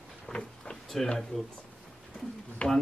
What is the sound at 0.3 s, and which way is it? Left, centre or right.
Vehicle, left.